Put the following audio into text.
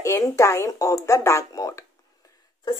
End time of the dark mode. So